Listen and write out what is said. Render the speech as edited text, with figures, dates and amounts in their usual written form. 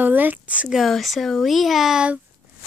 Let's go. So we have